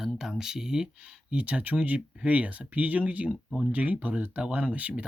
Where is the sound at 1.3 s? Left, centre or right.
Right.